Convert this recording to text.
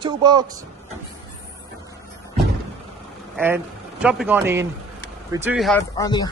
Toolbox. And jumping on in, we do have under